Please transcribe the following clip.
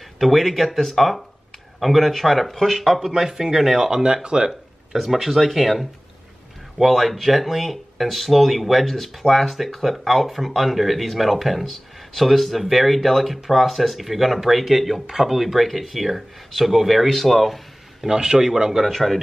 The way to get this up, I'm gonna try to push up with my fingernail on that clip as much as I can while I gently and slowly wedge this plastic clip out from under these metal pins. So this is a very delicate process. If you're gonna break it, you'll probably break it here. So go very slow, and I'll show you what I'm gonna try to do.